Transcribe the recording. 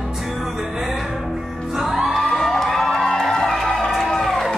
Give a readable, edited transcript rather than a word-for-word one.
To the air. Fly.